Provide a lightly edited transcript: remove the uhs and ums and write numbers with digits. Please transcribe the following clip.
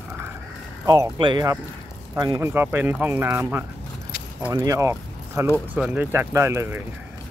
ออกเลยครับ ทางนู้นก็เป็นห้องน้ำฮะ อ๋อนี้ออกทะลุสวนจตุจักรได้เลย